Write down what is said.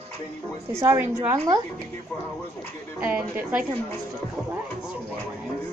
This orange one, look, and it's like a mustard colour. It's really nice.